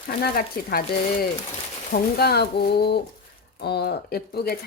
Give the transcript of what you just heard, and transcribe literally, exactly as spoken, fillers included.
하나같이 다들 건강하고 어, 예쁘게.